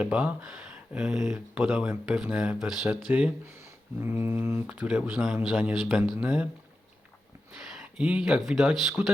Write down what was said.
Podałem pewne wersety, które uznałem za niezbędne i jak widać skutecznie.